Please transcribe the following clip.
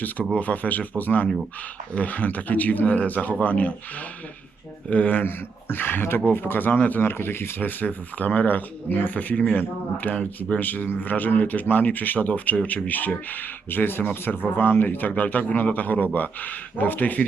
Wszystko było w aferze w Poznaniu. Takie dziwne zachowania. To było pokazane, te narkotyki w kamerach, we filmie. Byłem wrażenie też manii prześladowczej oczywiście, że jestem obserwowany i tak dalej. Tak wygląda ta choroba. W tej chwili.